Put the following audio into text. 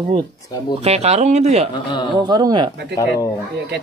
Serabut. Kayak karung itu ya? Oh, karung ya? Karung. Kayak.